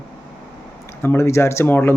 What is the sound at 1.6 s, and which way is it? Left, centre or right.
Speech, left.